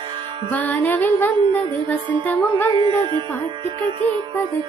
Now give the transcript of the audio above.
வானவில் வந்தது, வசந்தமும் வந்தது, பாட்டுக்கள் கேட்பது.